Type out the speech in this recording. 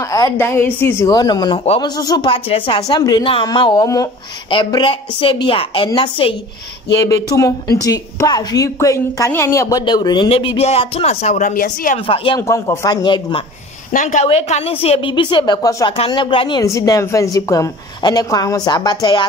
Ɛdan esisi hɔnom no, wɔn nso so pa kyerɛ sɛ assembly no ama wɔn ɛbrɛ sɛ bi a ɛna sɛ yi yɛbɛtu mo nti pa ahwii kwan kanea ne ɛbɔ dawuro no nnɛ biribiara yɛato no asaworam, yɛse yɛmfa yɛnkɔ nkɔfa nyɛ adwuma. Na nka wei kane sɛ biribi sɛ bɛkɔ so a, kane no koraa ne yɛnsi dan mfa nsi kwan mu ɛne kwan ho saa bata yɛ.